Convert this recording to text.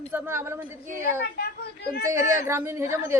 तुमचं मग आम्हाला म्हणतात की तुमचा एरिया ग्रामीण ह्याच्यामध्ये.